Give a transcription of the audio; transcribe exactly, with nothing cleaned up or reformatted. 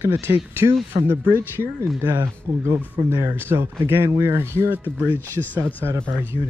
Gonna take two from the bridge here and uh, we'll go from there. So again, we are here at the bridge just outside of our unit.